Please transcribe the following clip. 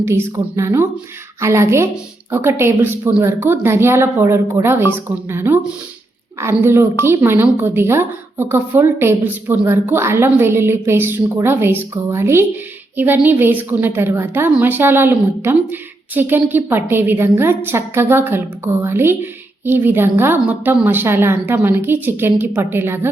తీసుకుంటున్నాను. అలాగే ఒక టేబుల్ స్పూన్ వరకు ధనియాల పౌడర్ కూడా వేసుకుంటున్నాను. అందులోకి మనం కొద్దిగా ఒక full table spoon వరకు అల్లం వెల్లుల్లి పేస్ట్ని కూడా వేసుకోవాలి. ఇవన్నీ వేసుకున్న తర్వాత మసాలాలు మొత్తం చికెన్కి పట్టే విధంగా చక్కగా కలుపుకోవాలి. ఈ విధంగా మొత్తం మసాలా అంతా మనకి చికెన్కి పట్టేలాగా.